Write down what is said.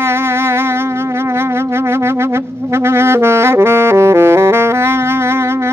(no speech)